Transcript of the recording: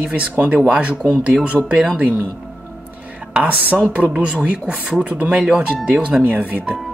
Quando eu ajo com Deus operando em mim. A ação produz o rico fruto do melhor de Deus na minha vida.